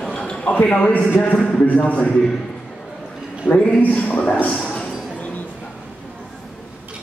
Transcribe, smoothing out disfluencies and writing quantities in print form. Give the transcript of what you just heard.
Okay, now ladies and gentlemen, the results are here. Ladies, all the best.